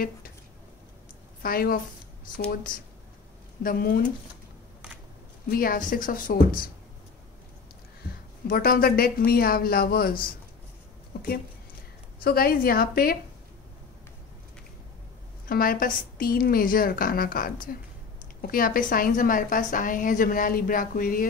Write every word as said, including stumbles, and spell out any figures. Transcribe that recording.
Five of Swords, the Moon, we have Six of Swords. Bottom of the deck we have Lovers. Okay, so guys, यहाँ पे हमारे पास तीन major arcana cards हैं। Okay, यहाँ पे science हमारे पास आए हैं जेमिनाई, लिब्रा, एक्वेरियस।